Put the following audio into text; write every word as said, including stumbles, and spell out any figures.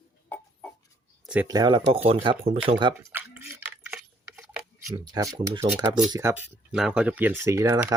เสร็จแล้วเราก็คนครับคุณผู้ชมครับ ครับคุณผู้ชมครับดูสิครับ น้ำเขาจะเปลี่ยนสีแล้วนะครับ